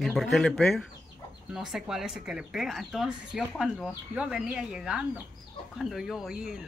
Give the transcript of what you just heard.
¿Y por qué le pega? No sé cuál es el que le pega. Entonces yo cuando yo venía llegando, cuando yo oí.